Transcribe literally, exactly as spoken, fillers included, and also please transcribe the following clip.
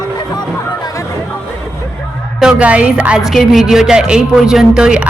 তো গাইজ, আজকের ভিডিওটা এই পর্যন্তই।